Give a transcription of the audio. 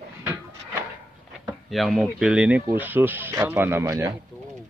Yang mobil ini khusus apa namanya?